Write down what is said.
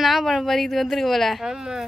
நாகப்பழம் பறிக்கிறது வந்துருக்கு போல. ஆமா.